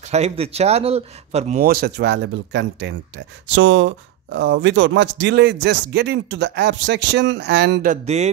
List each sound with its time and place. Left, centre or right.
0.1 s speech: right